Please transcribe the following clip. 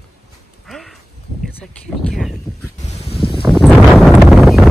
It's a kitty cat.